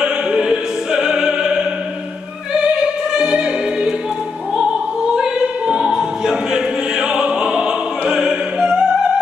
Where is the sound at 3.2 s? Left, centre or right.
Centre.